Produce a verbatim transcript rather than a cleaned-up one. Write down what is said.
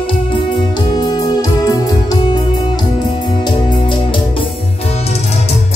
(no speech)